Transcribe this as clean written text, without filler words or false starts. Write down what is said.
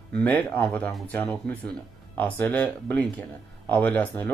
մեր անվտանգության օգնությունը, ասել է Բլինքենը, ավելացնելով,